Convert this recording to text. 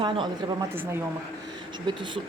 Але треба мати знайомих, щоб ту.